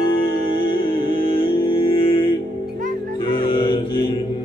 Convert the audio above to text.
Και την